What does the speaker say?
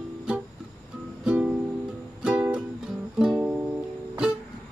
(no speech)